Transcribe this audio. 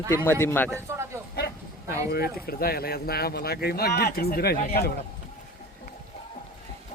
ते मध्ये माग. तिकडे जायला याच नाही आम्हाला, गाई माग गेली तरी उभी राहिली कालवडा.